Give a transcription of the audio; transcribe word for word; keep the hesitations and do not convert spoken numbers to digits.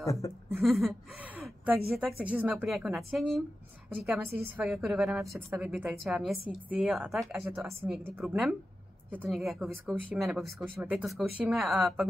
Takže tak, takže jsme úplně jako nadšení. Říkáme si, že si fakt jako dovedeme představit být tady třeba měsíc, dýl a tak, a že to asi někdy průbnem, že to někdy jako vyzkoušíme, nebo vyzkoušíme, teď to zkoušíme a pak